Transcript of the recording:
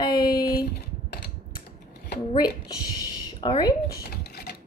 A rich orange.